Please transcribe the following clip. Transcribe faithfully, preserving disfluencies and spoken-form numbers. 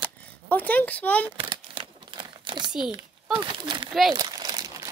Oh, thanks, Mom. Let's see. Oh, great.